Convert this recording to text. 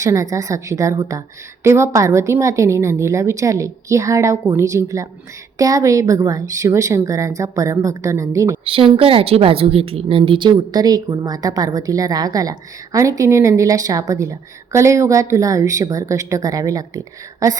क्षणाचा साक्षीदार होता. तेव्हा पार्वती मातेने नंदीला विचारले की हा डाव कोणी जिंकला? त्यावेळी भगवान शिवशंकरांचा परमभक्त नंदीने शंकराची बाजू घेतली. नंदीचे उत्तर ऐकून माता पार्वतीला राग आला आणि तिने नंदीला शाप दिला, कलयुगात तुला आयुष्यभर कष्ट करावे लागतील. असा.